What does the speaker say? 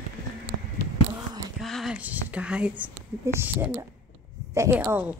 Oh my gosh, guys, mission failed.